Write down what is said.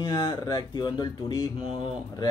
Reactivando el turismo,